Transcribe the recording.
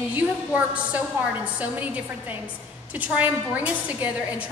You have worked so hard in so many different things to try and bring us together and try.